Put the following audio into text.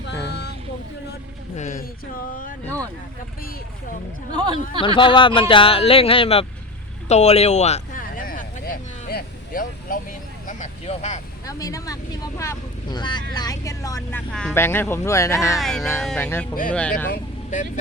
ฟองผงชูรส4ช้อน โน่น กะปิ2ช้อน มันเพราะว่ามันจะเร่งให้แบบโตเร็วอ่ะ ค่ะ แล้วผักก็จะงาม เนี่ยเดี๋ยวเรามีน้ำหมักชีวภาพ เรามีน้ำหมักชีวภาพหลายแกลลอนนะคะ แบ่งให้ผมด้วยนะฮะ ได้เลย แบ่งให้ผมด้วยนะ แต่